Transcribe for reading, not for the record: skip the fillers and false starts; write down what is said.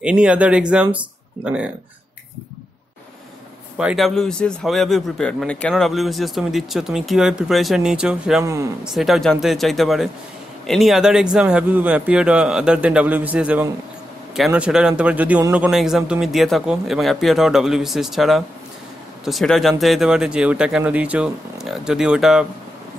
Any other exams, মানে why WBCS, how have you prepared, মানে কেন ডাব্লিউবিসিএস তুমি দিচ্ছ, তুমি কীভাবে প্রিপারেশন নিয়েছো, সেরকম সেটাও জানতে চাইতে পারে। Any other exam have you appeared other than WBCS, এবং কেন সেটাও জানতে পারে। যদি অন্য কোনো এক্সাম তুমি দিয়ে থাকো এবং অ্যাপিয়ার্ড হও ডাব্লিউবিসিএস ছাড়া, তো সেটাও জানতে চাইতে পারে যে ওইটা কেন দিয়েছো, যদি ওইটা।